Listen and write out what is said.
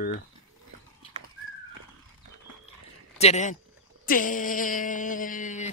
でれんで。